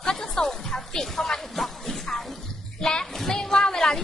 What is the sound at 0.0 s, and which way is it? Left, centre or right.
Music, left.